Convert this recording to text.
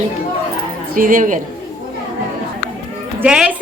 శ్రీదేవి గారు. జై.